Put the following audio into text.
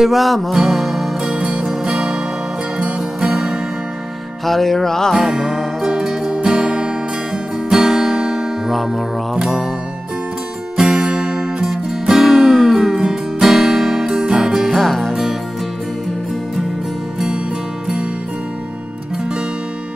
Rama, Hare Rama, Rama Rama, Hare Hare.